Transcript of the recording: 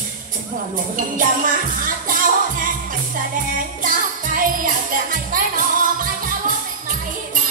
พระหลวงพระเจ้า อย่ามาหาเจ้าแองไปแสดงจากไกลอยากจะให้ไปหนอมาอย่ารถไปไหน